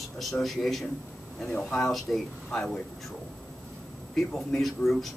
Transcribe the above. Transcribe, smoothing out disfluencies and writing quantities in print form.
Association, and the Ohio State Highway Patrol. People from these groups